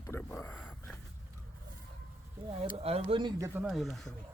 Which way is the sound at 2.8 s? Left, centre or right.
Right.